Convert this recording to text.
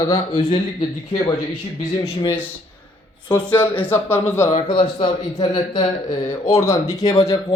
Özellikle dikey baca işi bizim işimiz. Sosyal hesaplarımız var arkadaşlar internette. Oradan dikey baca.